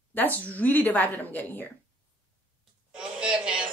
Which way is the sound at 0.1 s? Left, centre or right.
Left.